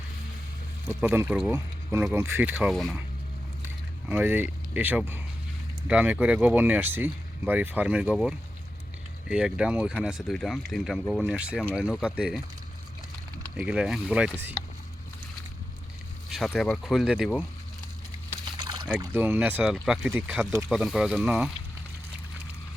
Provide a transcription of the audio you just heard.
উৎপাদন করব, কোনো রকম ফিড খাওয়াবো না। আমরা এইসব ড্রামে করে গোবর নিয়ে আসছি, বাড়ির ফার্মের গোবর। এই এক ড্রাম, ওইখানে আছে দুই ড্রাম, তিন ড্রাম গোবর নিয়ে আসছি। আমরা নৌকাতে এগুলা গোলাইতেছি, সাথে আবার খোল দিয়ে দিব, একদম ন্যাচারাল প্রাকৃতিক খাদ্য উৎপাদন করার জন্য।